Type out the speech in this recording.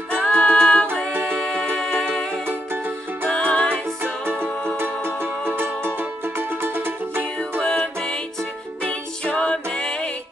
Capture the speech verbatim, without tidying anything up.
Awake, my soul. You were made to meet your maker.